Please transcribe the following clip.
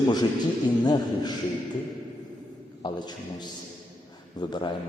Житті і не грішити, але чомусь вибираємо.